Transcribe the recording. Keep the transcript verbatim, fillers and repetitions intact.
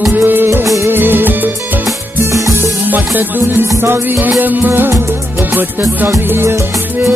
වේ. මට දුන් සවියම ඔබට සවිය.